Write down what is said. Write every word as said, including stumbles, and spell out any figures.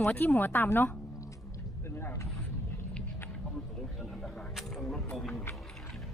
หัวที่หัวต่ำเนาะ ขึ้นไม่ได้หรอก เพราะมันสูงเกินอันตรายต้องรถโฟวิน